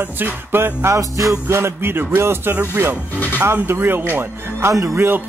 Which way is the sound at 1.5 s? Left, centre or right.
Right.